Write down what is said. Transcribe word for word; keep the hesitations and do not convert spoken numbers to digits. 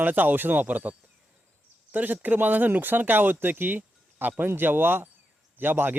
औषध वापरतात. तर शेतकरी बांधवांचं नुकसान काय होतं की आपण जेव्हा ज्या बागेत.